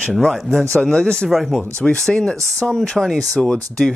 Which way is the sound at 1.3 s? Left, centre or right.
Centre.